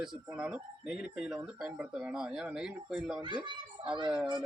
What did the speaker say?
போனாலும் நெகிழி பையில் வந்து பயன்படுத்த வேணாம். ஏன்னா நெகிழி பையில் வந்து அதை அதில்.